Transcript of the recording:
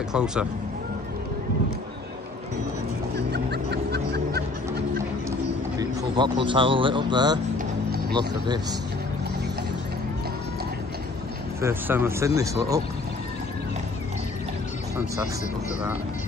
Closer. Beautiful Vauxhall Tower lit up there. Look at this. First time I've seen this lit up. Fantastic, look at that.